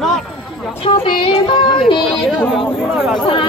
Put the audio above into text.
Tsawrbae mawrni dawq.